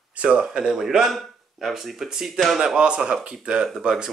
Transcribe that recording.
So, and then when you're done, obviously put the seat down. That will also help keep the bugs